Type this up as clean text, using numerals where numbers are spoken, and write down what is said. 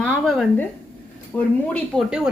மாவை வந்து ஒரு மூடி போட்டு ஒரு